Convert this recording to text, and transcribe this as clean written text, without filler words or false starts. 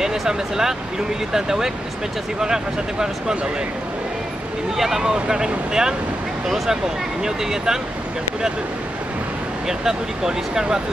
Lehen esan bezala, hiru militante hauek espetxe zigorra jasateko arriskuan daude. 2015garren urtean, Tolosako inauterietan gertaturiko liskar batzu.